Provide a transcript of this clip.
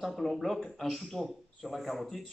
Que l'on bloque un shuto sur la carotide.